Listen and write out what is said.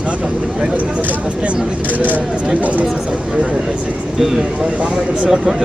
Not on the private. This is the first time only this type of buses are. So total.